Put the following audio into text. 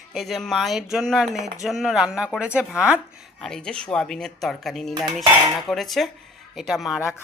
এই যে মায়ের জন্য আর মেয়ের জন্য রান্না করেছে ভাত, আর এই যে সোয়াবিনের তরকারি নিরামিষ রান্না করেছে, এটা মারা।